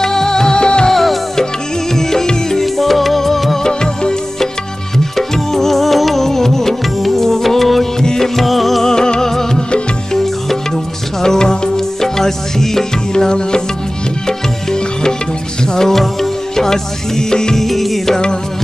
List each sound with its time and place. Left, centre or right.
0.0 s music: centre
0.9 s music: centre
2.6 s music: centre
3.6 s music: left
4.9 s music: centre
8.8 s music: left
11.1 s music: centre
15.9 s music: centre
17.6 s music: centre